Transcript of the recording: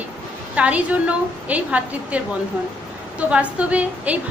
তারই জন্য এই ভ্রাতৃত্বের বন্ধন। তো বাস্তবে এই